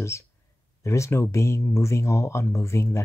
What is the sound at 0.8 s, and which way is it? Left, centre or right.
Speech, left.